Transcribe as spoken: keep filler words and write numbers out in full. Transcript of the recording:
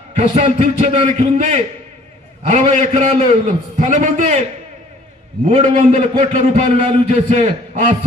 కష్టాలు తీర్చేదానికి ఉంది. అరవై ఎకరాలు స్థలం ఉంది. మూడు వందల కోట్ల రూపాయలు వాల్యూ చేసే ఆ.